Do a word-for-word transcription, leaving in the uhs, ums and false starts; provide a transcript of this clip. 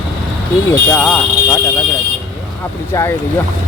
પી લ્યો ચા. હા હા, ઘાટા રગડા જેવી. આપણી ચા આવી ગયો.